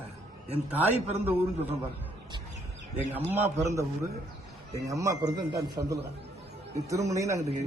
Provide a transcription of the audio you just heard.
என் தாய் பிறந்த ஊருன்னு சொல்றேன் பாருங்க. எங்க அம்மா பிறந்த ஊரு, எங்க அம்மா பிறந்த இந்த சந்தில தான். திருமணின்னு அங்கிட்டு.